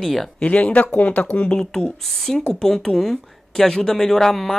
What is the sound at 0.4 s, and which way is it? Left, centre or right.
Speech, left.